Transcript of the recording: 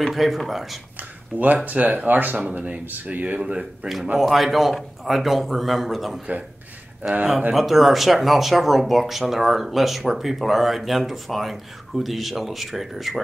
Paperbacks. What are some of the names? Are you able to bring them up? Oh, I don't remember them. Okay. But there are now several books, and there are lists where people are identifying who these illustrators were.